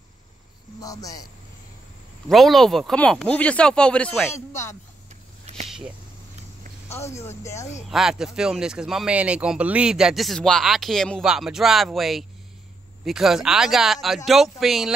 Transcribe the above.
Mama. Roll over. Come on. Move yourself over this way. Where's Mama? Shit. I don't give a damn. I have to film this because my man ain't going to believe that this is why I can't move out my driveway. Because I got a dope fiend.